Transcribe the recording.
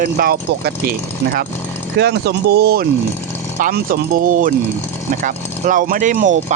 นเบาปกตินะครับ เครื่องสมบูรณ์ ปั๊มสมบูรณ์นะครับ เราไม่ได้โม